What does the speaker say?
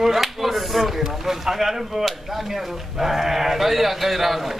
Kayya gayrano.